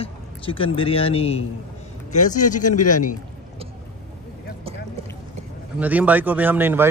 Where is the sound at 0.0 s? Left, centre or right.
Centre.